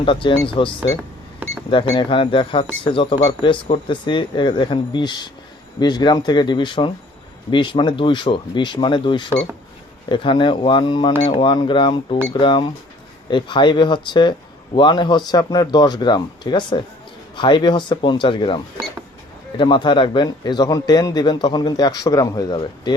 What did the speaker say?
Change হচ্ছে। দেখেন এখানে দেখাচ্ছে, যতবার প্রেস করতেছি এখানে 20 গ্রাম থেকে ডিভিশন, 20 মানে 200, 20 মানে 200। এখানে 1 মানে 1 গ্রাম, 2 গ্রাম, এই 5-এ হচ্ছে, 1-এ হচ্ছে আপনার 10 গ্রাম, ঠিক আছে, 5-এ হচ্ছে 50 গ্রাম। এটা মাথায় রাখবেন। এই যখন 10 দিবেন তখন কিন্তু 100 গ্রাম হয়ে যাবে।